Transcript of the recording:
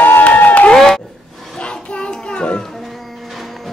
Caay.